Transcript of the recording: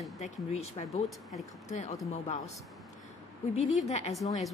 That can be reached by boat, helicopter and automobiles. We believe that as long as